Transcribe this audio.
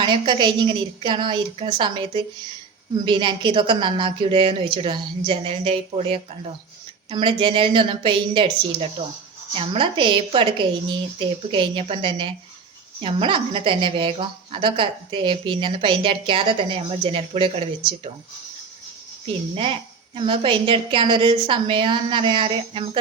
പണിയൊക്കെ കഴിഞ്ഞ് ഇങ്ങനെ ഇരിക്കുകയാണോ, ഇരിക്കുന്ന സമയത്ത് പിന്നെ എനിക്ക് ഇതൊക്കെ നന്നാക്കിയിടുകയെന്ന് ചോദിച്ചിട്ടോ. ജനലിന്റെ ഈ പൊടിയൊക്കെ ഉണ്ടോ, നമ്മൾ ജനലിന്റെ ഒന്നും പെയിന്റ് അടിച്ചില്ല കേട്ടോ. നമ്മളെ തേപ്പ് അവിടെ കഴിഞ്ഞ്, തേപ്പ് കഴിഞ്ഞപ്പം തന്നെ നമ്മളങ്ങനെ തന്നെ വേഗം അതൊക്കെ പിന്നെ ഒന്ന് പെയിന്റ് അടിക്കാതെ തന്നെ നമ്മൾ ജനൽപ്പൊടിയൊക്കെ അവിടെ വെച്ചിട്ടോ. പിന്നെ നമ്മൾ പെയിന്റ് അടിക്കാനുള്ളൊരു സമയം എന്ന് പറയാറ് നമുക്ക്.